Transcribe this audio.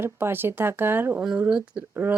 পাশে থাকার অনুরোধ।